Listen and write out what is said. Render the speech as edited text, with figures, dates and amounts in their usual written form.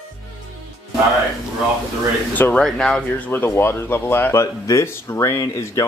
All right, we're off to the races. So right now, here's where the water's level at, but this drain is going.